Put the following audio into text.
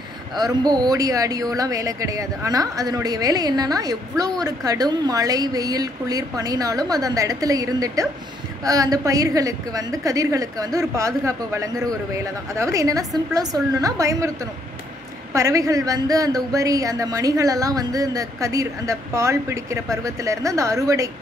ரொம்ப ஓடி ஆடியோலாம் வேலை கிடையாது. ஆனால் அதனுடைய வேலை என்னென்னா, எவ்வளோ ஒரு கடும் மழை, வெயில், குளிர், பனினாலும் அது அந்த இடத்துல இருந்துட்டு அந்த பயிர்களுக்கு வந்து கதிர்களுக்கு வந்து ஒரு பாதுகாப்பு வழங்குற ஒரு வேலை தான். அதாவது என்னென்னா, சிம்பிளாக சொல்லணும்னா பயமுறுத்தணும். பறவைகள் வந்து அந்த உபரி அந்த மணிகளெல்லாம் வந்து இந்த கதிர் அந்த பால் பிடிக்கிற பருவத்திலேருந்து அந்த அறுவடை.